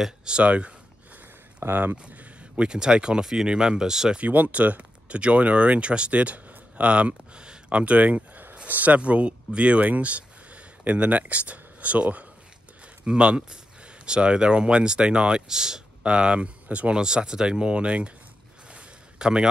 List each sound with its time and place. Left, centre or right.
0.0 s speech: centre
0.4 s speech: right
1.6 s speech: right
2.0 s speech: right
4.2 s speech: right; by 16.1 s centre
16.1 s speech: right
16.9 s speech: right
18.7 s a sound: right